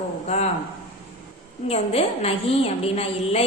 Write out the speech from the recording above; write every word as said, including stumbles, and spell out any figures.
होगा. இங்கே வந்து நகி அப்படின்னா இல்லை.